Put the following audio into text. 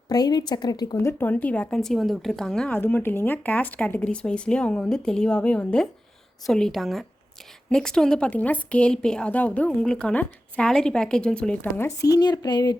Private செக்ரட்டரிக்கு வந்து 20 vacancy வந்து விட்டுருக்காங்க. அது மட்டும் இல்லைங்க, கேஸ்ட் கேட்டகரிஸ் வைஸ்லேயே அவங்க வந்து தெளிவாகவே வந்து சொல்லிட்டாங்க. நெக்ஸ்ட் வந்து பார்த்திங்கன்னா ஸ்கேல் பே, அதாவது உங்களுக்கான சேலரி பேக்கேஜ்னு சொல்லியிருக்காங்க. Senior private